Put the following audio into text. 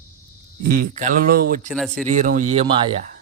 ఈ కలలో వచ్చిన శరీరం ఏ మాయ?